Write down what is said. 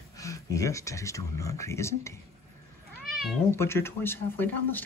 Yes, Daddy's doing laundry, isn't he? Oh, but your toy's halfway down the stairs.